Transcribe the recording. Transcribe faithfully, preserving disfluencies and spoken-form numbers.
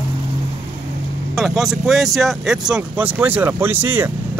Las consecuencias, estas son consecuencias de la policía.